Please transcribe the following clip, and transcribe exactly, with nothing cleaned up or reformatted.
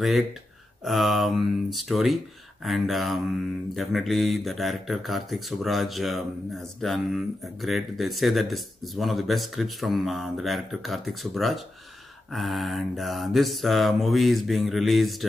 Great um, story, and um, definitely the director Karthik Subbaraj um, has done a great. They say that this is one of the best scripts from uh, the director Karthik Subbaraj, and uh, this uh, movie is being released.